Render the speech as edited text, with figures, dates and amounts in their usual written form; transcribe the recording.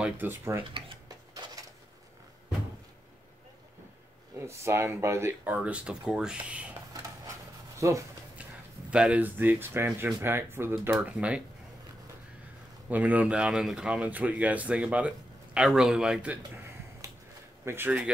Like this print. It's signed by the artist, of course. So, that is the expansion pack for the Dark Knight. Let me know down in the comments what you guys think about it. I really liked it. Make sure you guys